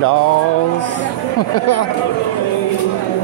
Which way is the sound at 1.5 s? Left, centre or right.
Left.